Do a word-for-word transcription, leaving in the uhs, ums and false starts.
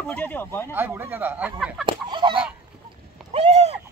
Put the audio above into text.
फुट्यो त्यो भएन। आइफुट्यो त्यो त, आइफुट्यो।